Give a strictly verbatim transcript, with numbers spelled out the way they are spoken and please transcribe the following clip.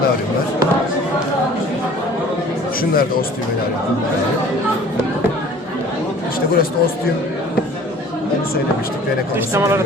Pulmonariumlar. Şunlar da ostium venarium pulmonarium. İşte burası da ostium. Onu söylemiştik. Vena cava. Dış damarlara.